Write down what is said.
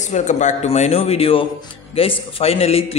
Welcome back to my new video. Guys, finally.